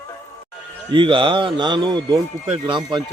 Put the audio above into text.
ಈಗ ನಾನು ದೋಣಕುಪ್ಪೆ ಗ್ರಾಮ ಪಂಚಾಯತ್.